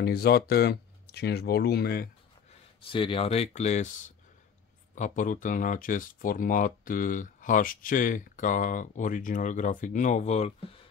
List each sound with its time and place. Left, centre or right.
0.0 s speech: left
2.9 s speech: left